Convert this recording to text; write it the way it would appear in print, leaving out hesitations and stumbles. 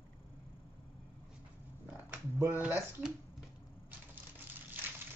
Matt Beleskey.